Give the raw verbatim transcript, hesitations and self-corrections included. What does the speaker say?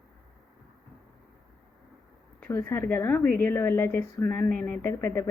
చూసారు కదా వీడియోలో ఎలా చేస్తున్నాను నేనైతే పెద్ద.